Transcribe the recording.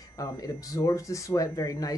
It absorbs the sweat very nicely.